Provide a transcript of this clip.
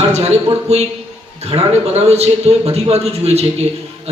જ્યારે પણ કોઈ ઘડાને બનાવે છે તો એ બધી બાજુ જુએ છે કે.